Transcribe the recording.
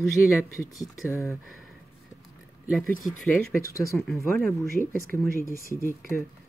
Bouger la petite flèche. De toute façon, on va la bouger parce que moi j'ai décidé que.